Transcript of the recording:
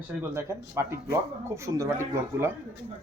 শাড়িগুলো দেখেন, batik block, খুব সুন্দর বাটিক ব্লকগুলো।